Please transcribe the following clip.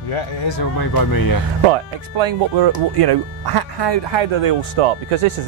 Yeah, it is all made by me, yeah. Right, explain what we're, you know, how do they all start? Because this is